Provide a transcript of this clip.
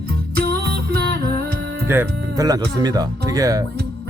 이게 별로 안 좋습니다. 이게.